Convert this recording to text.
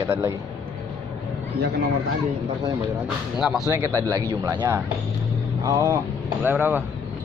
Kayak tadi lagi. Iya, ke nomor tadi, ntar saya bayar aja. Enggak, maksudnya kayak tadi lagi jumlahnya. Oh. Jumlahnya berapa?